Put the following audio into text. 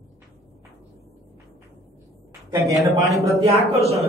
કારણ કે એને પાણી પ્રત્યે આકર્ષણ.